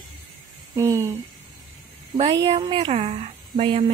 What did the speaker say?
Nih, bayam merah. Bayam.